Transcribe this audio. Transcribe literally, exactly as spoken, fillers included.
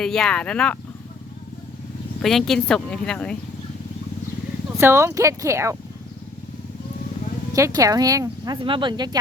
ยาแล้วเนาะ เพิ่นยังกินสมอยู่พี่น้องเอ้ย โสมเค็ดแขว เค็ดแขวแห้งเฮาสิมาเบิ่งจัก.